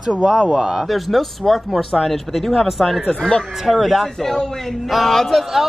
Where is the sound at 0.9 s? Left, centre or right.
Centre.